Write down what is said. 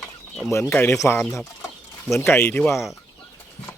เหมือนไก่ในฟาร์มครับ เหมือนไก่ที่ว่า